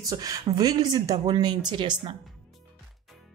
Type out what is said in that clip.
Выглядит довольно интересно.